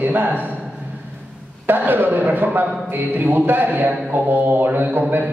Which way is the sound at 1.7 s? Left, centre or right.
Right.